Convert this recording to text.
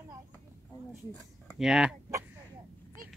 I love this. Yeah.